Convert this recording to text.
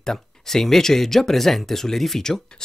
Se invece è già presente sull'edificio,